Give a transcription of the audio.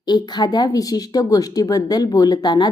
एखाद्या विशिष्ट गोष्टीबद्दल बोलताना.